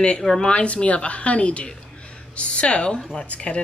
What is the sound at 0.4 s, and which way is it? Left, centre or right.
A woman's voice, left.